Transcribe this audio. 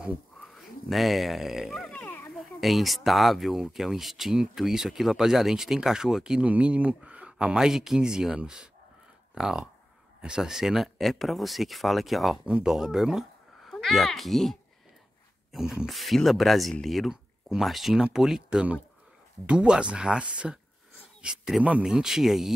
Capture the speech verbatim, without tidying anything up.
Né, é instável, que é um instinto, isso, aquilo, rapaziada. A gente tem cachorro aqui no mínimo há mais de quinze anos. Tá, ó. Essa cena é pra você que fala que, ó, um Doberman. E aqui é um fila brasileiro com mastim napolitano. Duas raças extremamente aí.